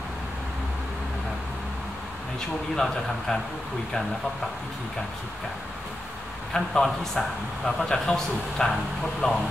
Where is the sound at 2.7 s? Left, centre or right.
Centre.